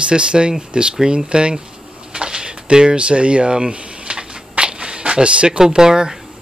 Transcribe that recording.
This thing, this green thing, there's a sickle bar.